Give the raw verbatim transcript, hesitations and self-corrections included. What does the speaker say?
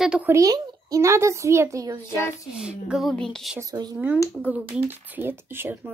Эту хрень, и надо цвет ее взять. Голубенький сейчас возьмем, голубенький цвет, и сейчас мы.